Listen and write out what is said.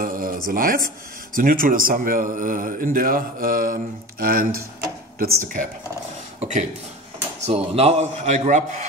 The live. The neutral is somewhere in there, and that's the cap. Okay, so now I grab.